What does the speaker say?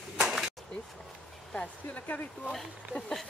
Pääsi. Siellä kävi tuo.